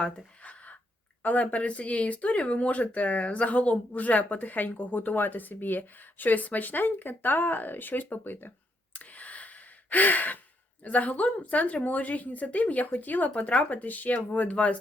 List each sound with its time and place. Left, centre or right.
0.4 s gasp: left
1.2 s speech: left
8.9 s gasp: left
10.8 s speech: left